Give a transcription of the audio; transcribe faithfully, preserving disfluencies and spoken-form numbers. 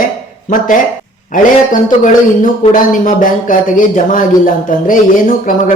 ಮತ್ತೆ ಹಳೆಯ ಕಂತುಗಳು ಇನ್ನೂ ಕೂಡ ನಿಮ್ಮ ಬ್ಯಾಂಕ್ ಖಾತೆಗೆ ಜಮಾ ಆಗಿಲ್ಲ ಅಂತಂದ್ರೆ ಏನು ಕ್ರಮಗಳು.